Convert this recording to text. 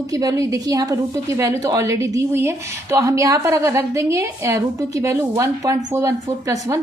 की वैल्यू देखिए यहाँ पर √2 की वैल्यू तो ऑलरेडी दी हुई है, तो हम यहाँ पर अगर रख देंगे √2 की वैल्यू 1.414 प्लस 1।